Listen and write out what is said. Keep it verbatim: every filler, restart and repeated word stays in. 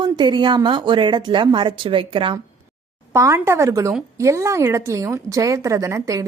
தெரியாம ஒரு இடத்துல மறைச்சு வைக்கிறான். பாண்டவர்களும் எல்லா இடத்துலயும் ஜெயத்ரதனை தேடி.